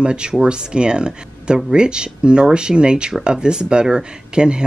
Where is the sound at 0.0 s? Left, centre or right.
Centre.